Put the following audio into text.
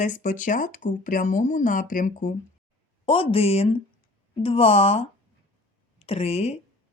Спочатку в прямому напрямку. 1, 2, 3.